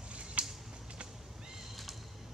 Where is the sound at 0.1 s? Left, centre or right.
Right.